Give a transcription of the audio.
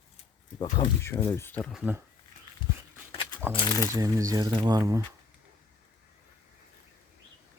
Bir bakalım şöyle üst tarafına alabileceğimiz yerde var mı?